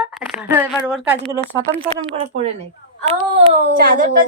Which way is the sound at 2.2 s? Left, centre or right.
Right.